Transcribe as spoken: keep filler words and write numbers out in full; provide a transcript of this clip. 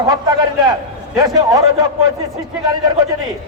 হত্যাকারীদের, দেশে অরাজক পরিস্থিতি সৃষ্টিকারীদেরকে যদি।